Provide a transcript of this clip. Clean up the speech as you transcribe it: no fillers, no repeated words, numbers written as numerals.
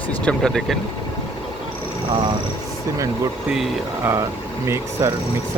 সিস্টেমটা দেখেন, সিমেন্ট ভর্তি মিক্সার।